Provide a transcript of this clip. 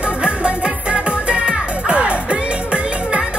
한번 잘 살아보자. Bling bling 나도.